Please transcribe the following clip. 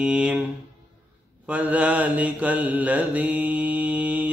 فذلك الذي.